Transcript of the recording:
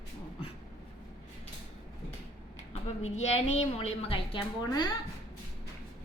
അപ്പൊ ബിരിയാണി മോളിയമ്മ കഴിക്കാൻ പോണ്.